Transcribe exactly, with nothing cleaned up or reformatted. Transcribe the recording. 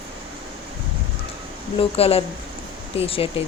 Blue colour T shirt.